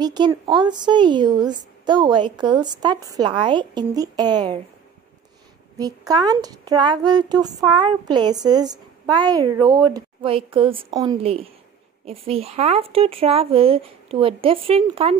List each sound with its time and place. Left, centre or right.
0.0 s a woman's voice: centre
5.8 s a woman's voice: centre